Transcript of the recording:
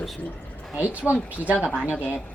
H1 비자가 만약에.